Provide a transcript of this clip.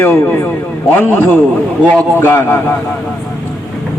অন্ধ ও অজ্ঞান।